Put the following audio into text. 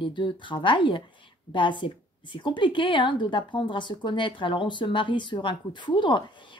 Les deux travaillent, bah c'est compliqué, hein, d'apprendre à se connaître. Alors on se marie sur un coup de foudre.